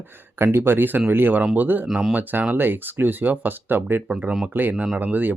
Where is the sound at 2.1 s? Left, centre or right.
Right.